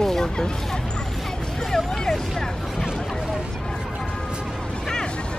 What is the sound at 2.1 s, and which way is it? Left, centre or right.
Speech, centre.